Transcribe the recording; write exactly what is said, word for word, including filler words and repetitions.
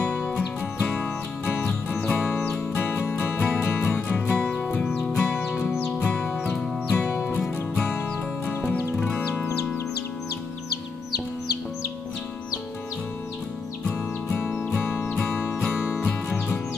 (no speech)